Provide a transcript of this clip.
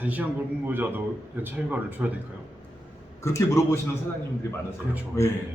단시간 근무자도 연차휴가를 줘야 될까요? 그렇게 물어보시는 사장님들이 많으세요. 그렇죠. 네.